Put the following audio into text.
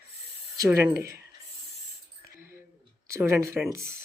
చూడండి చూడండి ఫ్రెండ్స్.